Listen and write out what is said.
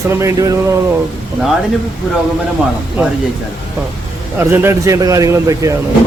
വേണ്ടി വരുമെന്നാണോ? നാടിന് പുരോഗമനമാണ് ആര് ജയിച്ചാലും. അർജന്റായിട്ട് ചെയ്യേണ്ട കാര്യങ്ങൾ എന്തൊക്കെയാണ്?